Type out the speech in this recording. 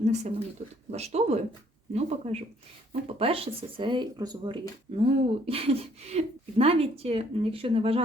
Не все мені тут влаштовує, ну покажу. Ну, по-перше, це цей розворіт. Ну, навіть якщо не вважати.